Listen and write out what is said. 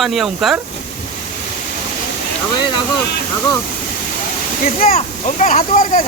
पाणी आहे ओंकार. किसने ओंकार, हात वर कर.